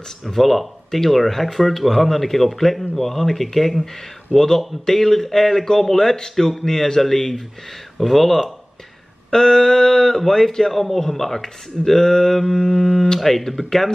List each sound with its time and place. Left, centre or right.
0.2 s speech: centre
9.3 s speech: centre
10.7 s speech: centre
12.7 s speech: left
13.2 s speech: centre